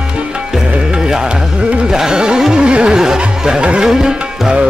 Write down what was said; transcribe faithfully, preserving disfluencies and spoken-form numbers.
(no speech)